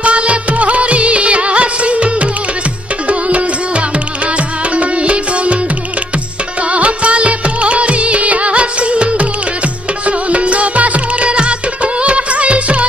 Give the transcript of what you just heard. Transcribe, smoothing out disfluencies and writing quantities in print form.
কপালে পরিয়া সিন্দুর বন্ধু আমার, আমি বন্ধু কপালে পরিয়া সিন্দুর, শূন্য বাসর রাত পোহাই।